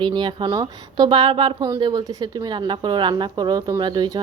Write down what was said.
করিনি এখনও। তো বারবার ফোন দিয়ে বলতেছে তুমি রান্না করো রান্না করো, তোমরা দুইজন।